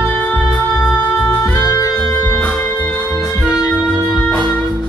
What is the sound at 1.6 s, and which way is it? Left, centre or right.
Music, left.